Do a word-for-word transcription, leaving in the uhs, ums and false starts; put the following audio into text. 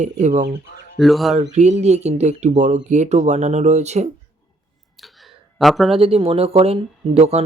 এবং লোহার গ্রিল দিয়ে কিন্তু একটি বড় গেটও বানানো রয়েছে। আপনারা যদি মনে করেন দোকান।